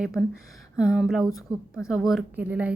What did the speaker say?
पण ब्लाऊज खूप असा वर्क केलेला आहे.